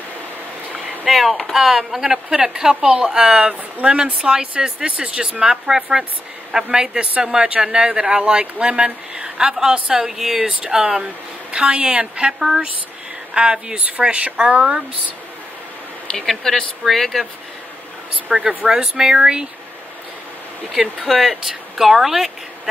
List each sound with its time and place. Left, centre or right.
1.0 s speech: centre; by 5.2 s right
5.4 s speech: centre
10.4 s speech: right
12.4 s speech: centre
13.3 s speech: right
16.3 s speech: centre
18.3 s speech: centre
18.7 s speech: centre
20.7 s speech: centre